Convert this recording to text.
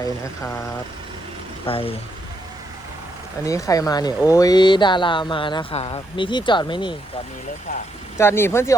นะครับ ไป อันนี้ใครมาเนี่ย โอ้ย ดารามานะครับ มีที่จอดไหมนี่ จอดนี่เลยค่ะ จอดนี่เพิ่นสิ